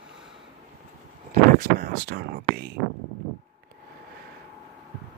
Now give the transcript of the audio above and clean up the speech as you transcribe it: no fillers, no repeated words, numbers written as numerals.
The next milestone will be.